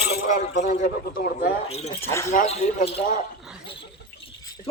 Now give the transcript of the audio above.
ஊராருக்கு 15,000 ரூபாய் குத்தம் கொடுத்தேன். 5 நாள் லீவ் வந்தா.